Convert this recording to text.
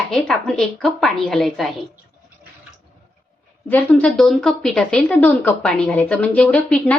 आहे तर आपण 1 कप पाणी घालायचं आहे. जर तुमचं 2 कप पीठ असेल तर 2 कप पाणी घालायचं, म्हणजे एवढं पीठ ना.